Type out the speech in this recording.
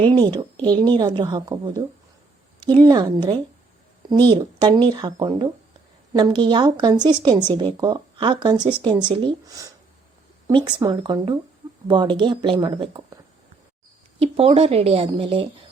ಎಳ್ನೀರಾದರೂ ಹಾಕೋಬೋದು, ಇಲ್ಲ ಅಂದರೆ ನೀರು, ತಣ್ಣೀರು ಹಾಕ್ಕೊಂಡು ನಮಗೆ ಯಾವ ಕನ್ಸಿಸ್ಟೆನ್ಸಿ ಬೇಕೋ ಆ ಕನ್ಸಿಸ್ಟೆನ್ಸಿಲಿ ಮಿಕ್ಸ್ ಮಾಡಿಕೊಂಡು ಬಾಡಿಗೆ ಅಪ್ಲೈ ಮಾಡಬೇಕು. ಈ ಪೌಡರ್ ರೆಡಿ ಆದಮೇಲೆ.